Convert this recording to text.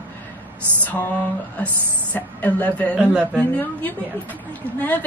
Song 11. 11. You know, you make me feel like 11.